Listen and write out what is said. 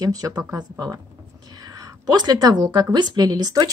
Все показывала. После того, как вы сплели листочек,